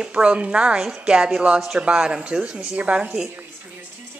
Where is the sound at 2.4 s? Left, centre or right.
Right.